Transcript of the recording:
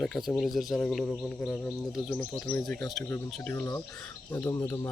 কাঁচামরিচের চারাগুলো রোপণ করার জন্য প্রথমে যে কাজটি করবেন সেটি হলো।